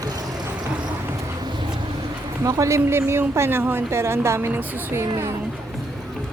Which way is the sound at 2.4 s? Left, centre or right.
Right.